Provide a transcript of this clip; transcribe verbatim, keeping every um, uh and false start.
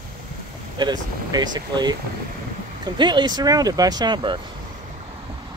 It is basically completely surrounded by Schaumburg.